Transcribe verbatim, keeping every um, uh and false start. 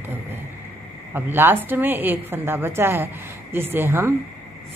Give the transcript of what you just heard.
हुए। अब लास्ट में एक फंदा बचा है जिसे हम।